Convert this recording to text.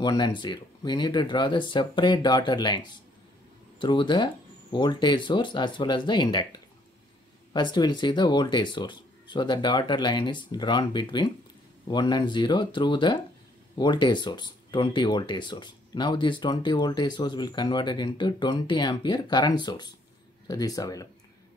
1 and 0. We need to draw the separate dotted lines through the voltage source as well as the inductor. First we will see the voltage source. So the dotted line is drawn between 1 and 0 through the voltage source, 20 voltage source. Now this 20 voltage source will convert it into 20 ampere current source. So this is available.